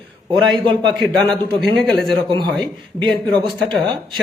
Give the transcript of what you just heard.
ওরা ঈগল পাখির ডানা দুটো ভেঙে গেলে যেরকম হয়, বিএনপির অবস্থাটা।